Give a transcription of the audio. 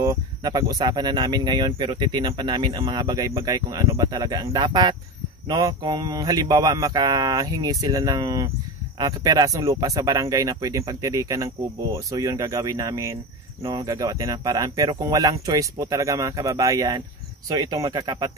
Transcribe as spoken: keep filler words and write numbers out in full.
Napag-usapan na namin ngayon, pero titingnan pa namin ang mga bagay-bagay kung ano ba talaga ang dapat, no? Kung halimbawa makahingi sila ng uh, kapirasong lupa sa barangay na pwedeng pagtirikan ng kubo. So yun gagawin namin, no? Gagawa tayo ng paraan. Pero kung walang choice po talaga mga kababayan, so itong magkakapatid